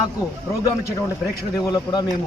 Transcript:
మాకు ప్రోగ్రామ్ ఇచ్చేటువంటి ప్రేక్షక దేవుళ్ళు కూడా మేము.